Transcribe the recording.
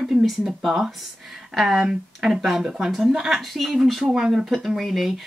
I've been missing the bus and a Burn Book one, so I'm not actually even sure where I'm going to put them really.